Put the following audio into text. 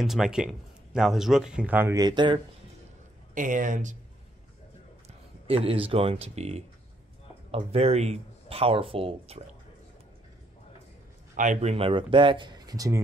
Into my king. Now his rook can congregate there, and it is going to be a very powerful threat. I bring my rook back, continuing.